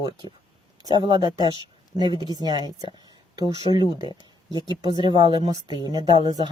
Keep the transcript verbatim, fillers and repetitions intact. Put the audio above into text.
Ця влада теж не відрізняється, тому що люди, які позривали мости і не дали.